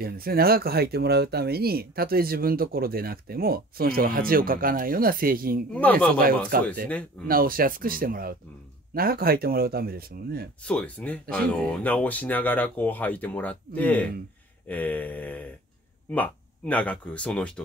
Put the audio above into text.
てるんですね。長く履いてもらうために、たとえ自分のところでなくても、その人が恥をかかないような製品、素材を使って、直しやすくしてもらうと。長く履いてもらうためですもんね。そうですね。直しながらこう履いてもらって、まあ、長くその人